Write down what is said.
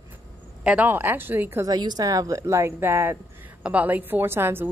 At all, actually, because I used to have like that about like 4 times a